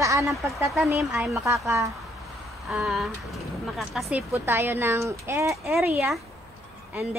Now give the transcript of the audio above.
Paraan ng pagtatanim ay makakasave po tayo ng area and